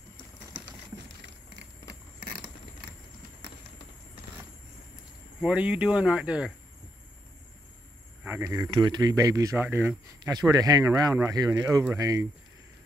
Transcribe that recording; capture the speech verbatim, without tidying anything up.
What are you doing right there? I can hear two or three babies right there. That's where they hang around right here in the overhang.